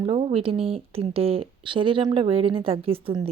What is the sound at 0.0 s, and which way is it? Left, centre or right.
Speech, right.